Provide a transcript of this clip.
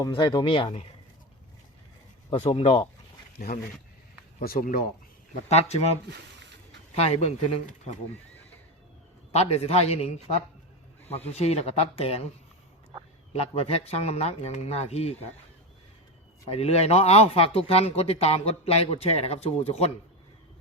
มใส่ตัวเมียนี่ ผสมดอกนะครับนี่ ผสมดอกมาตัดใช่ไหม ถ่ายให้เบิ่งเทื่อนึงครับผม ตัดเดี๋ยวจะถ่ายยี่หนิงตัด มักซูชิแล้วก็ตัดแตง หลักไปแพ็คชั่งน้ำหนักยังหน้าที่ก็ ไปเรื่อยๆเนาะเอาฝากทุกท่านกดติดตามกดไลค์กดแชร์นะครับสู่ทุกคน